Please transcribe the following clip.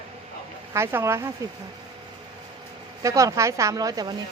ขาย250ค่ะ แต่ก่อนขาย300แต่วันนี้